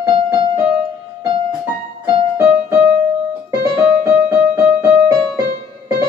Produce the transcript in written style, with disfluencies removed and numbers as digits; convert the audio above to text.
(no speech)